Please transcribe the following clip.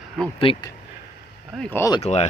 I think all the glass.